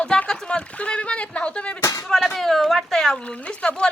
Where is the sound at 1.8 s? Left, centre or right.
Left.